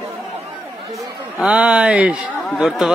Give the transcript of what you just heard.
I ধরতে।